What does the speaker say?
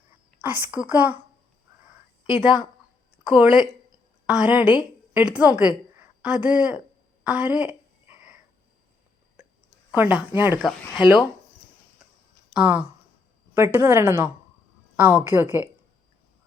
അസ്കുക്ക, ഇതാ കോള്. ആരാടി? എടുത്തു നോക്ക്. അത് ആരെ കൊണ്ടാ, ഞാൻ എടുക്കാം. ഹലോ, ആ പെട്ടെന്ന് വരണമെന്നോ? ആ, ഓക്കെ ഓക്കെ.